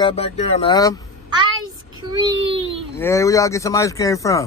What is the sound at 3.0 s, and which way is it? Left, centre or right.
Speech, centre.